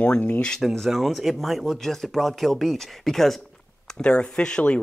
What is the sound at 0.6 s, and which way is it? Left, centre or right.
Speech, centre.